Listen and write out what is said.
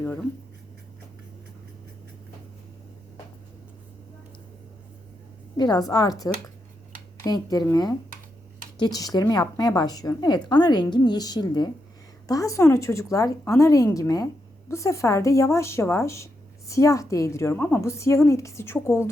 Biraz artık renklerimi, geçişlerimi yapmaya başlıyorum. Evet, ana rengim yeşildi. Daha sonra çocuklar ana rengime bu sefer de yavaş yavaş siyah değdiriyorum. Ama bu siyahın etkisi çok olduğu